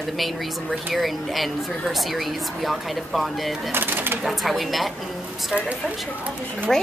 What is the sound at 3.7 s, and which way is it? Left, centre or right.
Bird, right.